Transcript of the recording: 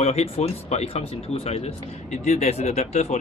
Your headphones, but it comes in two sizes. There's an adapter for